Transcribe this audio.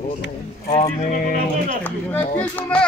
Αμήν.